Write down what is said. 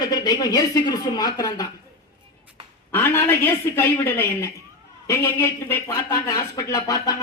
தெய்வம் இயேசு கிறிஸ்து மாத்திரம்தான். ஆனாலும் இயேசு கைவிடலை என்ன. எங்க எங்க போய் பார்த்தாங்க, ஹாஸ்பிட்டல்ல பார்த்தாங்க.